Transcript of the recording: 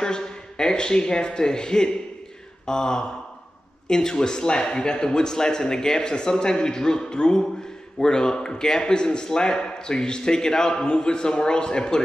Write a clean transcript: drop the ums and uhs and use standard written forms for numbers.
Actually have to hit into a slat. You got the wood slats and the gaps, and sometimes you drill through where the gap is in slat, so you just take it out, move it somewhere else, and put